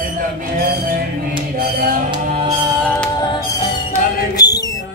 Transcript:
También me mirará. Madre mía.